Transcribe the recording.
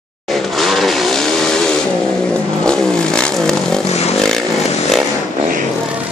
(no speech)